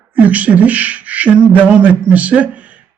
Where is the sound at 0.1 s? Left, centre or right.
Right.